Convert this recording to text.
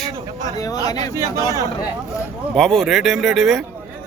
బాబు, rate ఏం rate ఇవి?